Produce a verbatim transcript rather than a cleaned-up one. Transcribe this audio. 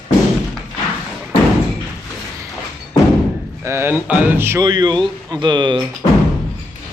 And I'll show you the.